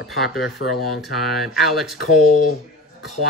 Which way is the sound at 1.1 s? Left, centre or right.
Centre.